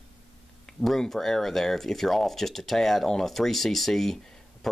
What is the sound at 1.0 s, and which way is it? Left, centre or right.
Speech, centre.